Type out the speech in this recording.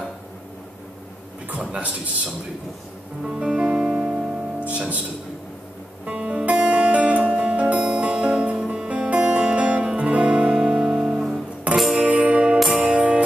Be quite nasty to some people. Sensitive people.